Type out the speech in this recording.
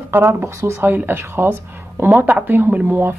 قرار بخصوص هاي الأشخاص وما تعطيهم الموافقة.